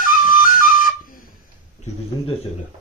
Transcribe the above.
Türküsünü de söyle.